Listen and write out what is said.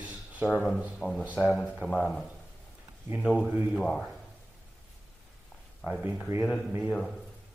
Sermons on the Seventh Commandment. You know who you are. I've been created male.